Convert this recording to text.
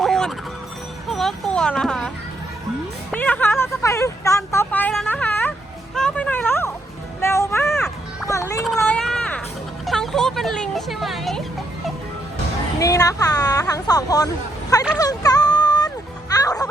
น เขาว่ากลัวนะคะ นี่นะคะเราจะไปด่านต่อไปแล้วนะคะเข้าไปไหนแล้ว เร็วมาก เหมือนลิงเลยอะทั้งคู่เป็นลิงใช่ไหม นี่นะคะ ทั้งสองคน ใครจะถึงก่อนอ้าวทำไม